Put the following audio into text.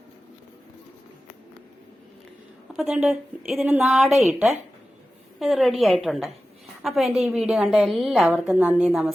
അപ്പോൾ അതുകൊണ്ട് ഇതിന് നാടയിട്ട് ഇത് റെഡി ആയിട്ടുണ്ട്. അപ്പോൾ എന്റെ ഈ വീഡിയോ കണ്ട എല്ലാവർക്കും നന്ദി, നമസ്കാരം.